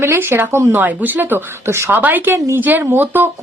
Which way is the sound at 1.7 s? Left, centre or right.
Right.